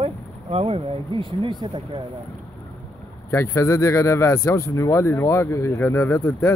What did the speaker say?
Ah oui, mais je suis venu ici. Quand ils faisaient des rénovations, je suis venu voir les Noirs, ils rénovaient tout le temps.